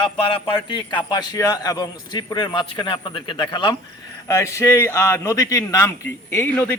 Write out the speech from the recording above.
পাড়াপার্টি, কাপাসিয়া এবং শ্রীপুরের মাঝখানে আপনাদেরকে দেখালাম। সেই নদীটির নাম কি? এই নদীটির